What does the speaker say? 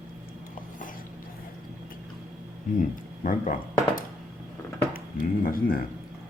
맛있다. 맛있네.